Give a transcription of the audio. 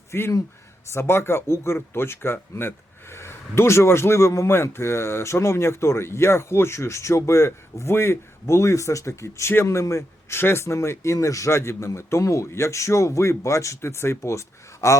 Film@ukr.net. Дуже важливий момент, шановні актори. Я хочу, щоб ви були все ж таки чемними, чесними і нежадібними. Тому, якщо ви бачите цей пост, а